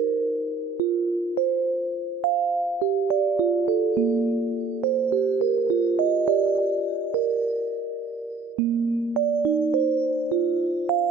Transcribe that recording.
(no speech)